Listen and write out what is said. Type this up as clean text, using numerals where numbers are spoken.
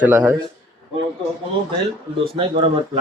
সেলাই হয়। কোনো বেল্ট লুজ নাই, বরাবর।